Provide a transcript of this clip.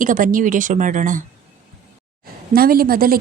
ಈಗ ಬನ್ನಿ, ವಿಡಿಯೋ ಶುರು ಮಾಡೋಣ. ನಾವಿಲ್ಲಿ ಮೊದಲಿಗೆ.